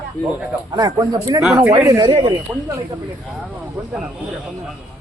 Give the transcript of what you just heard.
அண்ணா, கொஞ்சம் பின்னாடி போனா ஒய்டு நிறைய கிடைக்கும். கொஞ்சம் லைட்டா பின்னாடி. கொஞ்சம் கொஞ்சம் கொஞ்சம்.